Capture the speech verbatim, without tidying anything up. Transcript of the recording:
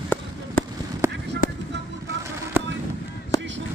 একই সাথে দুর্গাপুর ক্লাব সমন্বয় শ্রী।